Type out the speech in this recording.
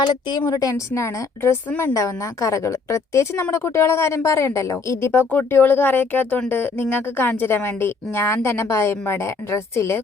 കാലത്തെയും ഒരു ടെൻഷനാണ് ഡ്രസ്സും ഉണ്ടാവുന്ന കറകൾ. പ്രത്യേകിച്ച് നമ്മുടെ കുട്ടികളെ കാര്യം പറയണ്ടല്ലോ. ഇതിപ്പോ കുട്ടികൾ കറയൊക്കെ നിങ്ങൾക്ക് കാണിച്ചു തരാൻ വേണ്ടി ഞാൻ തന്നെ പറയുമ്പോടെ ഡ്രസ്സിൽ